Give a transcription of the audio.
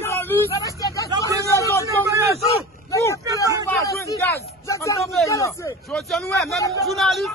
Polis, gen rezon, gen rezon pou nou pa jwenn gaz anndan peyi an. Jodi an nou wè menm jounalis.